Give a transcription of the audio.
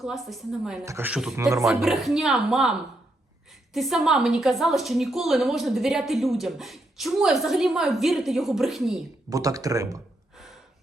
Кластися на мене. Так а що тут Та це ненормально? брехня, мам. Ти сама мені казала, що ніколи не можна довіряти людям. Чому я взагалі маю вірити його брехні? Бо так треба.